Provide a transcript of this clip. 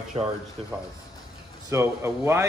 Ycharge device. So a Y